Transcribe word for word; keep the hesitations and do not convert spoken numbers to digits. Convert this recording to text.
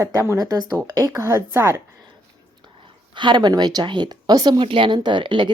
सत्या म्हणत असतो, एक हजार हार बनवायचे आहेत. असं म्हटल्यानंतर लगेच.